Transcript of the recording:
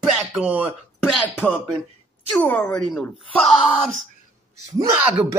Back on, back pumping. You already know the vibes. It's Naga.